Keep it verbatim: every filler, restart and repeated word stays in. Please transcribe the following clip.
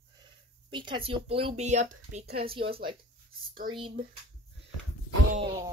Because you blew me up because he was like, scream. Oh.